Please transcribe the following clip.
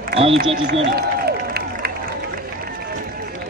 Are the judges ready?